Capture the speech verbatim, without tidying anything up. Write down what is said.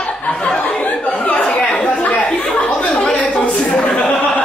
唔多次嘅，唔多次嘅。我都同你做事。